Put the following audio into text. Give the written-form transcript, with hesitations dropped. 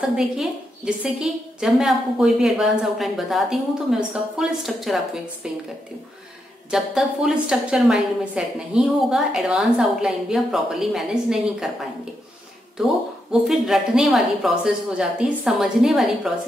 तक देखिए, जिससे कि जब मैं आपको कोई भी एडवांस आउटलाइन बताती हूँ तो मैं उसका फुल स्ट्रक्चर आपको एक्सप्लेन करती हूँ। जब तक full structure mind में सेट नहीं होगा, एडवांस आउटलाइन भी आप प्रॉपरली मैनेज नहीं कर पाएंगे। तो वो फिर रटने वाली प्रोसेस हो जाती है, समझने वाली प्रोसेस।